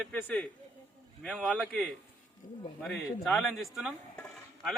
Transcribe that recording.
చెప్పేసి మేము వాళ్ళకి మరి ఛాలెంజ్ ఇస్తున్నాం.